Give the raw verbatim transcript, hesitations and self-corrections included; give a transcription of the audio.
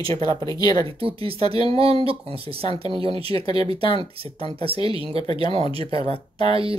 Per la preghiera di tutti gli stati del mondo, con sessanta milioni circa di abitanti, settantasei lingue, preghiamo oggi per la Thailandia.